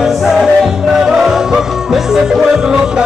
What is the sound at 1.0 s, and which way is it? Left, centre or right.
Music, centre.